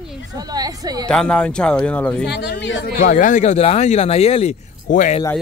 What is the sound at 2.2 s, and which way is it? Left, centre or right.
Speech, left.